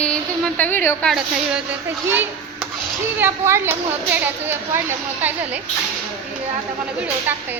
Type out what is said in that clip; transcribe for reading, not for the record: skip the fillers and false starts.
तुम्ही म्हणता व्हिडिओ काढत नाही, व्हिडिओ, तर ही ही व्याप वाढल्यामुळं, पेड्याचं व्याप वाढल्यामुळं काय झालंय की आता मला व्हिडिओ टाकता येत.